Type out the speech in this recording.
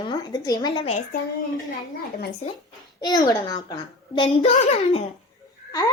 ഇത് ക്രീമല്ല, വേസ്റ്റാണെന്ന് എനിക്ക് നന്നായിട്ട് മനസ്സിലായി. ഇതും കൂടെ നോക്കണം, ഇതെന്തോന്നാണ്.